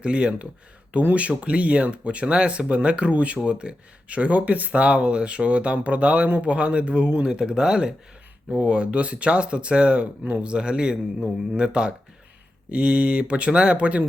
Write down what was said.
Клієнту. Тому що клієнт починає себе накручувати, що його підставили, що там продали йому поганий двигун і так далі. О, досить часто це, ну, взагалі, ну, не так. І починає потім.